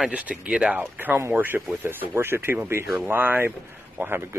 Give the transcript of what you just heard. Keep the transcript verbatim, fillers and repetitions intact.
Just to get out, come worship with us. The worship team will be here live. We'll have a good